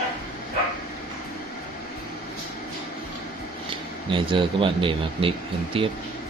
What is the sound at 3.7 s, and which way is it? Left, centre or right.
Speech, centre.